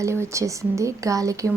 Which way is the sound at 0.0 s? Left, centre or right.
Right.